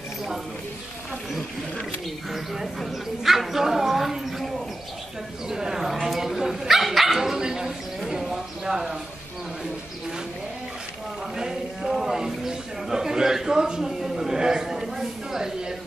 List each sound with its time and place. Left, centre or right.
2.3 s speech: centre
5.5 s speech: centre
6.0 s bow-wow: centre
7.2 s dog: centre
8.0 s a sound: centre
11.3 s a sound: centre